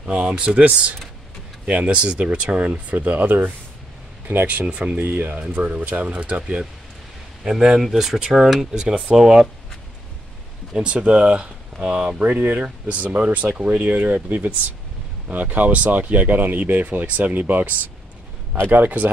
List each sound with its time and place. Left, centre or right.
0.0 s speech: right
4.6 s speech: right
7.4 s speech: centre
8.8 s speech: centre
10.8 s speech: right
12.2 s speech: right